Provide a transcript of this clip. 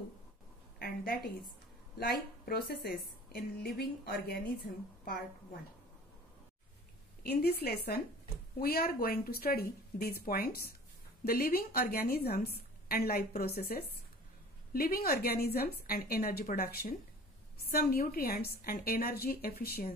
And that is Life Processes in Living Organism Part 1. In this lesson, we are going to study these points: the living organisms and life processes, living organisms and energy production, some nutrients and energy efficiency.